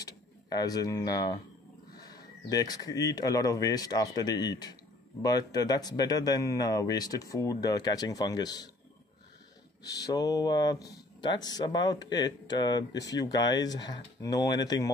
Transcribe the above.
as in they excrete a lot of waste after they eat. But that's better than wasted food catching fungus. So that's about it. If you guys know anything more,